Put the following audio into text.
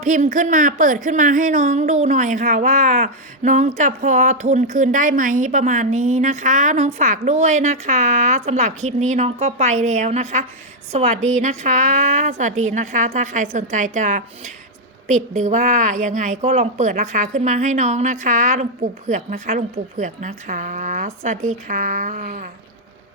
พิมพ์ขึ้นมาเปิดขึ้นมาให้น้องดูหน่อยค่ะว่าน้องจะพอทุนคืนได้ไหมประมาณนี้นะคะ น้องฝากด้วยนะคะสำหรับคลิปนี้น้องก็ไปแล้วนะคะ สวัสดีนะคะ สวัสดีนะคะ ถ้าใครสนใจจะ ปิดหรือว่ายังไงก็ลองเปิดราคาขึ้นมาให้น้องนะคะหลวงปู่เผือกนะคะหลวงปู่เผือกนะคะ สวัสดีค่ะ